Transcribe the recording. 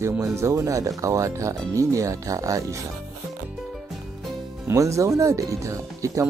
Mun zauna da ƙawata aminiyata Aisha. Mun zauna da ita, ita.